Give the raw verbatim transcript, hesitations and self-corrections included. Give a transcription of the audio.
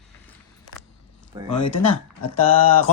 Oh, ito na. At ah,